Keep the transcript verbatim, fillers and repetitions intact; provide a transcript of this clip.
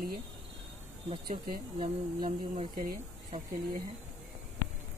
लिए, बच्चों के लंबी उम्र के लिए, सबके लिए है।